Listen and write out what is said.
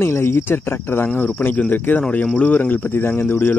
இல்லை ஈச்சர் டிராக்டர் தாங்க விற்பனைக்கு வந்திருக்கு. இதனுடைய முழு விவரங்கள் பற்றி தாங்க இந்த வீடியோவில்.